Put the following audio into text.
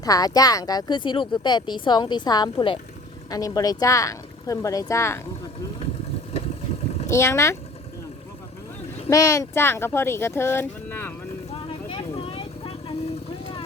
ถ้าจ้างก็คือสิลุกตั้งแต่ตี 2 ตี 3 พู้นแหละ อันนี้บ่ได้จ้าง เพิ่นบ่ได้จ้าง อีหยังนะ แม่น จ้างก็พอดีกระเทิน มันน้ำมัน